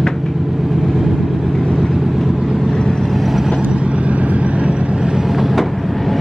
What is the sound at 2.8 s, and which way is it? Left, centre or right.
Vehicle, centre.